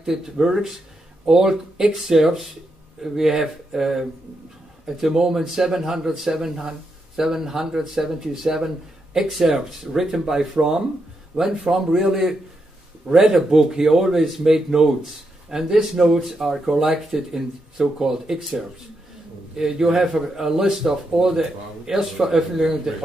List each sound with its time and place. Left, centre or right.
0.0 s speech: centre